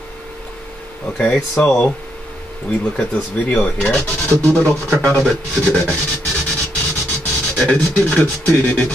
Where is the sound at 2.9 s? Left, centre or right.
Left.